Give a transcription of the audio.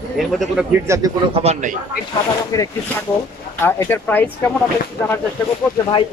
এর মধ্যে কোনো ফিড জাতীয় কোনো খাবার নেই। এই সাদা রঙের একটি ছাগল, এটার প্রাইস কেমন আমরা একটু জানার চেষ্টা করবো যে ভাই।